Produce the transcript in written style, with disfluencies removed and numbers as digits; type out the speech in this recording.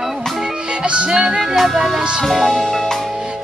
I should've never let you.